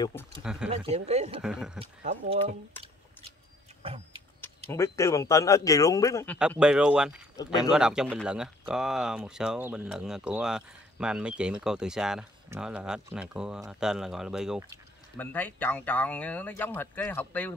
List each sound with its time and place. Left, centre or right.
0.0 s speech: centre
0.7 s speech: centre
1.4 s speech: centre
1.8 s speech: centre
3.8 s vehicle: centre
4.6 s speech: centre
6.3 s speech: centre